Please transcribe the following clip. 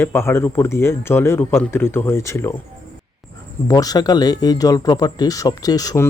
পাহাড়ের উপর দিয়ে জলে রূপান্তরিত হয়েছিল। বর্ষাকালে এই জলপ্রপাতটি সবচেয়ে সুন্দর।